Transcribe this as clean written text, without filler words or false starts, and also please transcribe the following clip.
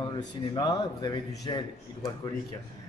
Le cinéma, vous avez du gel hydroalcoolique.